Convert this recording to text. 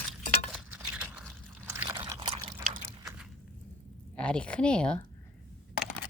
알이 크네요.